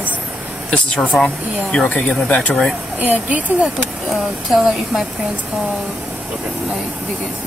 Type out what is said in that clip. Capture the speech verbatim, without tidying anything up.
This is her phone? Yeah. You're okay giving it back to her, right? Yeah, do you think I could uh, tell her if my parents call? Okay. Like, because.